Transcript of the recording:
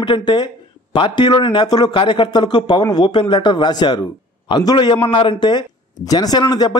ఏమిటంటే పార్టీలోని నేతలు కార్యకర్తలకు పవన్ ఓపెన్ లెటర్ రాశారు. అందులో ఏమన్నారంటే, జనసేనను దెబ్బ